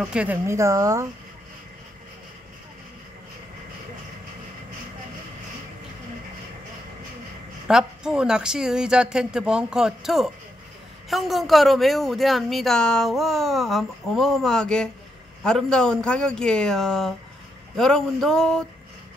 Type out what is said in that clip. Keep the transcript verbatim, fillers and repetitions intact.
이렇게 됩니다. 라프 낚시 의자 텐트 벙커 투 현금가로 매우 우대합니다. 와, 어마어마하게 아름다운 가격이에요. 여러분도.